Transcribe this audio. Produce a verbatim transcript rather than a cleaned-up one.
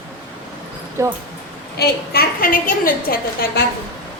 જો. એ કારખાને કેમ નથી જતો તાર બાપુ?